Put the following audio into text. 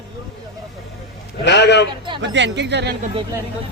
నాగం. కొద్దిగా వెనక్కి జరగండి, కొద్దిగా.